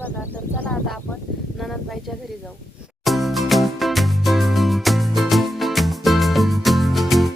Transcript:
बघा. तर चला आता आपण नणंदबाईच्या घरी जाऊ.